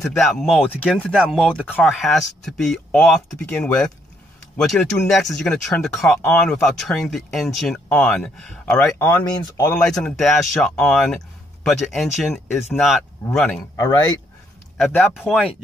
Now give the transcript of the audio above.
To that mode. To get into that mode, the car has to be off to begin with. What you're going to do next is you're going to turn the car on without turning the engine on. All right, on means all the lights on the dash are on, but your engine is not running. All right, at that point,